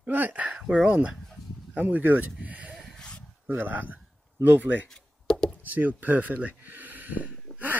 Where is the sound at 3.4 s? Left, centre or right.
Right.